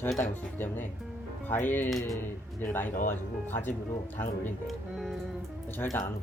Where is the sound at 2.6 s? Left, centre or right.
Left.